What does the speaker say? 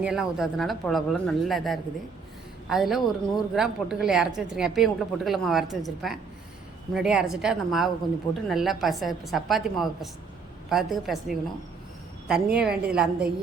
தண்ணியெல்லாம் ஊற்றாதனால பொல பொல நல்லா இதாக இருக்குது. அதில் ஒரு 100 கிராம் பொட்டுக்கடலை அரைச்சி வச்சுருக்கேன். எப்பயும் எங்கள் வீட்டில் பொட்டுக்கடலை மாவு அரைச்சி வச்சுருப்பேன். முன்னாடியே அரைச்சிட்டு அந்த மாவு கொஞ்சம் போட்டு நல்லா சப்பாத்தி மாவு பதத்துக்கு பிசைஞ்சிக்கணும். தண்ணியே வேண்டியதில்லை. அந்த.